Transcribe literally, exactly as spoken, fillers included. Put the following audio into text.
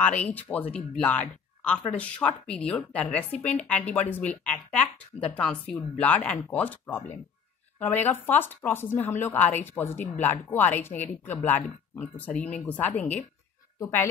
R H positive blood. After a short period, the recipient antibodies will attack the transfused blood and cause problem. तो बोलेगा first process में हम लोग R H positive blood को R H negative का blood मतलब शरीर में घुसा देंगे, तो पहले।